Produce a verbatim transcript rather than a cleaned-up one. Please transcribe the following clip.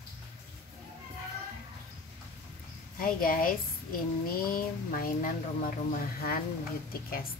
Hai guys, ini mainan rumah-rumahan Beauty Castle.